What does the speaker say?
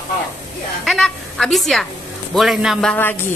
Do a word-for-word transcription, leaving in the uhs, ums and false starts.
Enak, habis ya? Boleh nambah lagi.